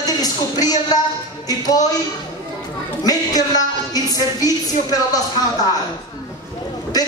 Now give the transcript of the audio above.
Devi scoprirla e poi metterla in servizio per Allah subhanahu wa ta'ala. Per